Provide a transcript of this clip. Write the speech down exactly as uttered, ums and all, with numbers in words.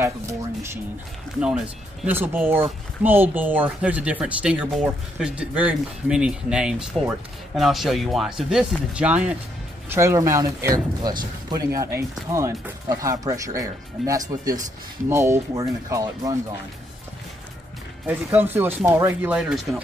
Type of boring machine known as missile bore, mole bore. There's a different stinger bore. There's very many names for it, and I'll show you why. So this is a giant trailer mounted air compressor putting out a ton of high pressure air, and that's what this mole, we're gonna call it, runs on. As it comes through a small regulator, it's gonna